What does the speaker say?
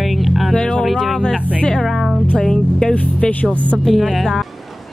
And they'd all rather sit around playing Go Fish or something like that.